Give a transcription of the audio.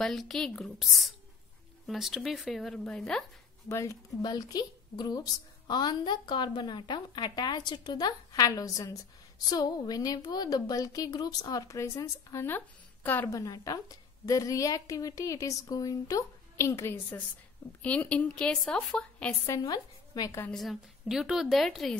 Bulky groups must be favored by the bulky groups on the carbon atom attached to the halogens. So whenever the bulky groups are present on a carbon atom, the reactivity it is going to increases in case of SN1 mechanism. Due to that reason,